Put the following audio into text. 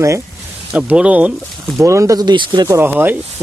বোরনটা যদি স্প্রে করা হয়।